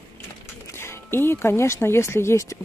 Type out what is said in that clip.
И, конечно, если есть